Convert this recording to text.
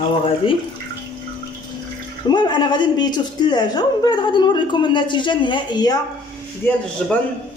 هو غادي. المهم أنا غادي نبيتو في الثلاجة ومن بعد غادي نوريكم النتيجة النهائية ديال الجبن.